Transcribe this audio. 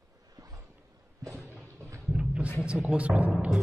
Das ist nicht so groß wie das andere.